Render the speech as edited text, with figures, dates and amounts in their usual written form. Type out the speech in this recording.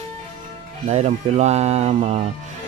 Đây là một cái loa mà.